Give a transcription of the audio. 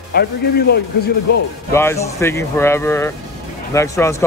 I forgive you though, because you're the GOAT. Guys, it's taking forever. Next round's coming.